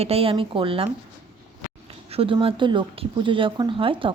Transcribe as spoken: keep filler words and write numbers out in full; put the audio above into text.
এটাই আমি করলাম। শুধুমাত্র লক্ষ্মী পুজো যখন হয় তখন।